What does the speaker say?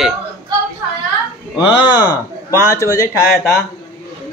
हाँ 5 बजे ठाया था।